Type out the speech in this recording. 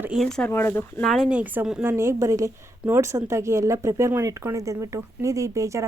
ಏನು ಸರ್ ಮಾಡೋದು, ನಾಳೆನೇ ಎಕ್ಸಾಮು, ನಾನು ಹೇಗೆ ಬರೀಲಿ, ನೋಟ್ಸ್ ಅಂತಾಗಿ ಎಲ್ಲ ಪ್ರಿಪೇರ್ ಮಾಡಿ ಇಟ್ಕೊಂಡಿದ್ದೆ ಅಂದ್ಬಿಟ್ಟು ನಿಧಿ ಬೇಜಾರು.